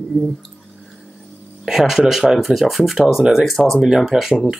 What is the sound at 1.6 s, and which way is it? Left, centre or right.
Speech, centre.